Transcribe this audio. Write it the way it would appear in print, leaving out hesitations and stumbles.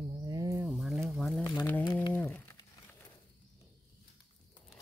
มาแล้ว มาแล้ว มาแล้ว มาแล้ว